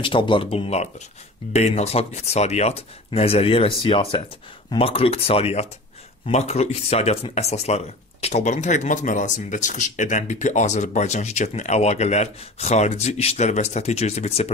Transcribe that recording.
Kitablar bunlardır: Beynəlxalq iqtisadiyyat, nəzəriyyə və siyasət, makroiqtisadiyyat, makroiqtisadiyyatın əsasları. Kitabların təqdimat mərasimində çıxış edən BP Azərbaycan şirkətinin əlaqələr, xarici işlər və strategiya üzrə vitse.